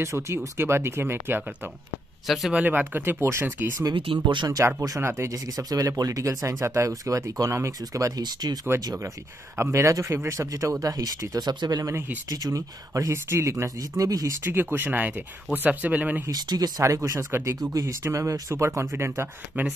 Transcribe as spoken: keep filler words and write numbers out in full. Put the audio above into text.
सोची, उसके बाद देखिए मैं क्या करता हूँ। सबसे पहले बात करते हैं पोर्शंस की। इसमें भी तीन पोर्शन चार पोर्शन आते हैं, जैसे कि सबसे पहले पॉलिटिकल साइंस आता है, उसके बाद इकोनॉमिक्स, उसके बाद हिस्ट्री, उसके बाद जियोग्राफी। अब मेरा जो फेवरेट सब्जेक्ट है वो था हिस्ट्री, तो सबसे पहले मैंने हिस्ट्री चुनी और हिस्ट्री लिखना। जितने भी हिस्ट्री के क्वेश्चन आए थे वो सबसे पहले मैंने हिस्ट्री के सारे क्वेश्चन कर दिए, क्योंकि हिस्ट्री में मैं सुपर कॉन्फिडेंट था। मैंने।